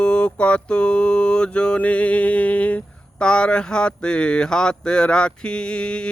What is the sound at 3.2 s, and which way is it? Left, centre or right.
Speech, centre.